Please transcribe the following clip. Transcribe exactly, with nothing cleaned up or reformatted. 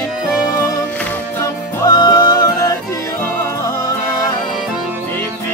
Encontro tão fora de hora.